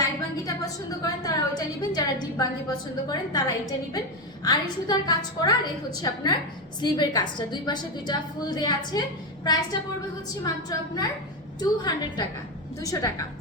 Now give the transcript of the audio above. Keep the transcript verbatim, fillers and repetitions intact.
Light বাঙ্গিটা পছন্দ করেন তারা ওইটা নেবেন, যারা ডিপ বাঙ্গি পছন্দ করেন তারা এটা নেবেন। আর এই সুতার কাজ করা, আর এই হচ্ছে আপনার স্লিভের কাজটা, দুই পাশে দুইটা ফুল দেওয়া আছে। প্রাইসটা পড়বে হচ্ছে মাত্র আপনার টু হান্ড্রেড টাকা, দুশো টাকা।